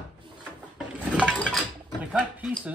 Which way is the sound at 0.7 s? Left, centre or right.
Centre.